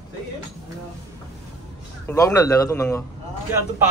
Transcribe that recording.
सही है। व्लॉग में डल जाएगा तू नंगा। यार तो।